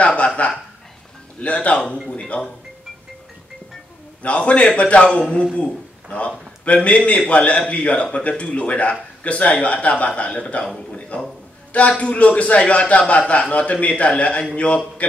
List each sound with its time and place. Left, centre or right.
0.0 s a man's voice: left
2.0 s dishes: left
4.2 s a man's voice: left